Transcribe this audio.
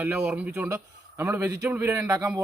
എല്ലാം ഓർമ്മിപ്പിച്ചുകൊണ്ട് നമ്മൾ വെജിറ്റബിൾ ബിരിയാണി ഉണ്ടാക്കാൻ.